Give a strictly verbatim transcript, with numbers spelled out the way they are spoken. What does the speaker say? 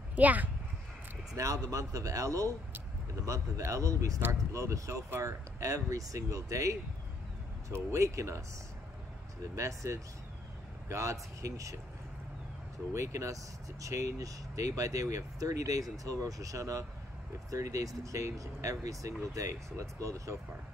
Yeah. It's now the month of Elul. In the month of Elul, we start to blow the shofar every single day to awaken us to the message of God's kingship, to awaken us to change day by day. We have thirty days until Rosh Hashanah. We have thirty days to change every single day. So let's blow the shofar.